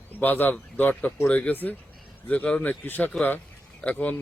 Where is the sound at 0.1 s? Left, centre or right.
Left.